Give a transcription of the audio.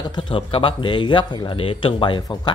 Thích hợp các bác để góc hoặc là để trưng bày ở phòng khách.